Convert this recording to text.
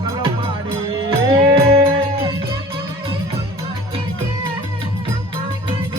માડી.